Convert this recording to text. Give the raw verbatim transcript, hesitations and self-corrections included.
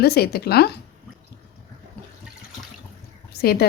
சேர்த்துக்கலாம். சேர்த்த.